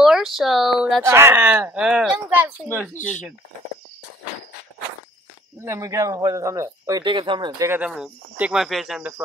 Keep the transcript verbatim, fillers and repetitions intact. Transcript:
So that's all. Ah, ah. Let me grab it for you. No, she. Let me grab it for the thumbnail. Okay, take a thumbnail. Take a thumbnail. Take my face and the front.